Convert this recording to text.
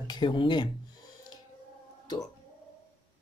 रखे होंगे। तो।